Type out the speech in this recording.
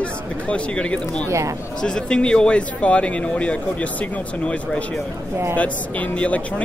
The closer you got to get the mic. Yeah. So there's a thing that you're always fighting in audio called your signal to noise ratio. Yeah. That's in the electronic.